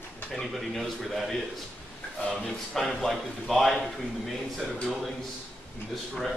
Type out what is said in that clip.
If anybody knows where that is. It's kind of like the divide between the main set of buildings in this direction.